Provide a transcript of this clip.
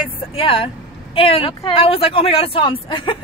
Yeah. And I was like, oh my god, it's Tom's.